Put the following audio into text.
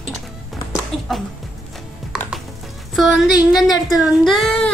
So வந்து இங்கேருந்து எடுத்தது வந்து.